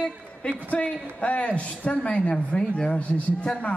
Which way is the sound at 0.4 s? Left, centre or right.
Left.